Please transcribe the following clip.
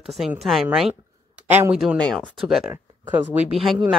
At the same time, right? And we do nails together because we be hanging out.